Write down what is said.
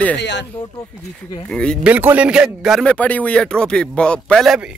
दो ट्रॉफी जीत चुके हैं। बिल्कुल, इनके घर में पड़ी हुई है ट्रॉफी। पहले।